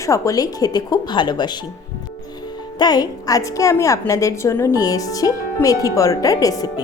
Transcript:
সকলেই খেতে খুব ভালোবাসি। তাই আজকে আমি আপনাদের জন্য নিয়ে এসেছি মেথি পরোটার রেসিপি।